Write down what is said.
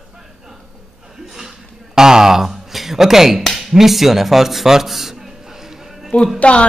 Ah, ok, missione, forza, forza. Puttana.